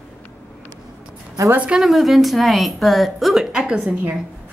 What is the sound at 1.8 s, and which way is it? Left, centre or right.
A woman's voice, centre.